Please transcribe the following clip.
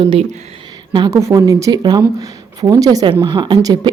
నాకు ఫోన్ నుంచి రామ్ ఫోన్ చేశాడు మహా అని చెప్పి.